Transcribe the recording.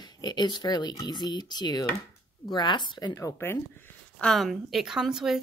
It is fairly easy to grasp and open. It comes with